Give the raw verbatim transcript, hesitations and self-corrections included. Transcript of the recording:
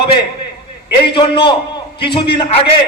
হবে। এই জন্য কিছুদিন আগে।